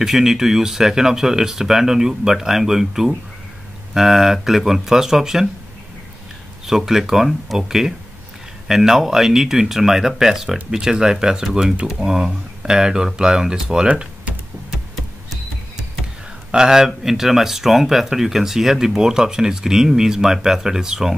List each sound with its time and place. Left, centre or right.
0.0 s speech: centre
6.6 s speech: centre
13.8 s a sound: right
16.5 s speech: centre